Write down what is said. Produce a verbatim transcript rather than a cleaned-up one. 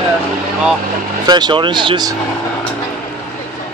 Oh, fresh orange juice.